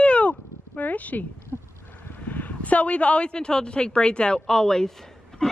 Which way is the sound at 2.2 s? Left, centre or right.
Left.